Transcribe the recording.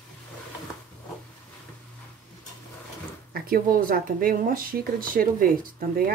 Aqui eu vou usar também uma xícara de cheiro verde, também.